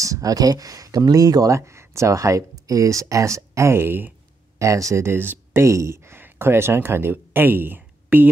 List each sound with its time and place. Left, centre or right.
0.0 s speech: right
4.6 s speech: right
5.0 s speech: right
5.6 s speech: right
6.1 s speech: right